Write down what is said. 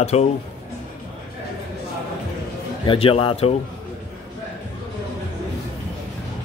Got gelato.